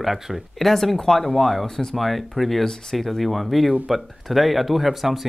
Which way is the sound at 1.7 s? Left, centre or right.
Centre.